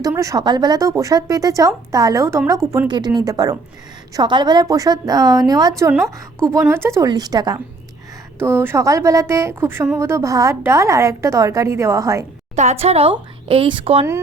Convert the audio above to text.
তোমরা সকালবেলাতেও প্রসাদ পেতে চাও তাহলেও তোমরা কুপন কেটে নিতে পারো। সকালবেলার প্রসাদ নেওয়ার জন্য কুপন হচ্ছে 40 টাকা। তো সকালবেলাতে খুব সম্ভবত ভাত, ডাল আর একটা তরকারি দেওয়া হয়। তাছাড়াও এই ইস্কন।